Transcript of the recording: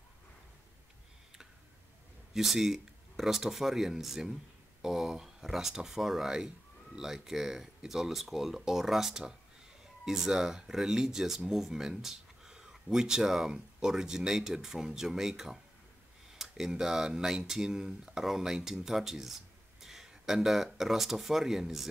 You see, Rastafarianism, or Rastafari, like it's always called, or Rasta, is a religious movement which originated from Jamaica in the around 1930s. And Rastafarianism